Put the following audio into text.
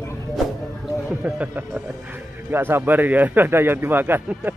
Nggak sabar ya, ada yang dimakan.